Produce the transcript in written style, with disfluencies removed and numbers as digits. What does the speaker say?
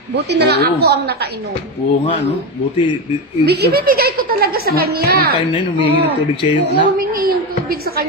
Buti na lang ako ang nakainom. Oo nga, no? Buti. Ibibigay ko talaga sa kanya. Nung time na yun, humingi ng tubig sa'yo yung anak. Oo, humingi yung tubig sa kanya.